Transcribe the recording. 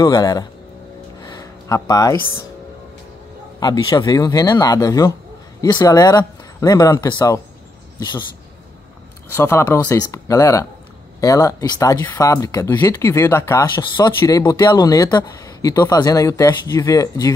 Galera? Rapaz, a bicha veio envenenada, viu? Isso, galera. Lembrando, pessoal, deixa eu só falar pra vocês, galera, ela está de fábrica, do jeito que veio da caixa. Só tirei, botei a luneta e tô fazendo aí o teste de